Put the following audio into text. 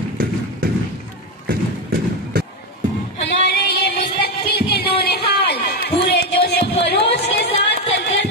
हमारे ये मुस्तकबिल के नौनिहाल पूरे जोश खरोश के साथ।